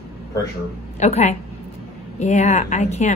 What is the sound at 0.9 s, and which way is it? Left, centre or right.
A woman's voice, centre.